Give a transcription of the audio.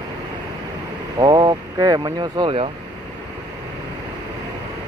Oke, menyusul ya.